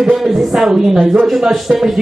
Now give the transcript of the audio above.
Tivemos em Salinas. Hoje nós temos.